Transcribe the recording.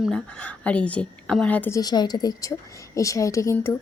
না। আর এই যে আমার হাতে যে শাড়িটা দেখছো, এই শাড়িটা কিন্তু।